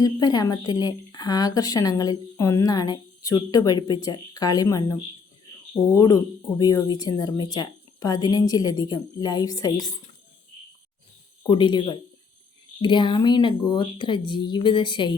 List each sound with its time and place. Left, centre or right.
0.0 s a woman's voice: centre
11.4 s speech: centre